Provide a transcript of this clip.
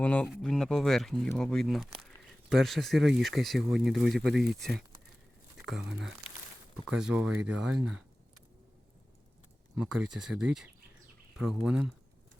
Він на поверхні, його видно. Перша сироїжка сьогодні, друзі, подивіться. Така вона показова, ідеальна. Макриця сидить, прогоним.